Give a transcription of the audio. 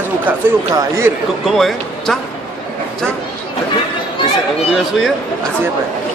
Soy un caballero. ¿Cómo es? ¿Cha? ¿Cha? ¿Esa es la rutina suya? Así es, pues.